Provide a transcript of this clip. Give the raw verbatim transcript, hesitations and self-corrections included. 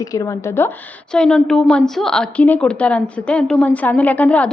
ಸಿಕ್ಕಿರುವಂಥದ್ದು. So ಇನ್ನೊಂದು two months ಅಕ್ಕಿನೇ ಕೊಡ್ತಾರೆ ಅನಿಸುತ್ತೆ. ಟೂ ಮಂತ್ಸ್ ಆದಮೇಲೆ, ಯಾಕಂದರೆ ಅದು.